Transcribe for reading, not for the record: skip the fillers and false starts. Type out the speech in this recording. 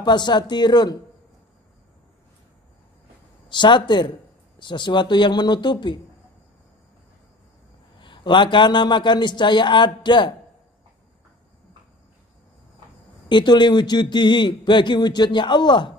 Apa satirun? Satir, sesuatu yang menutupi. Lakana maka niscaya ada itu liwujudihi, bagi wujudnya Allah.